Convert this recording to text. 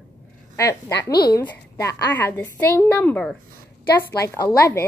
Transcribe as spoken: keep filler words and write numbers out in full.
Uh, that means that I have the same number, just like eleven.